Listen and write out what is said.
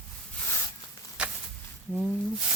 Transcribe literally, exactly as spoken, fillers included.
อืม